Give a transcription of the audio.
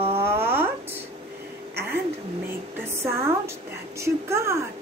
And make the sound that you got.